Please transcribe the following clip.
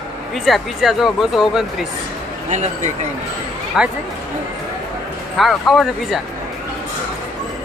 Pizza pizza જો 229. હા છે, ખાવો છે પીઝા?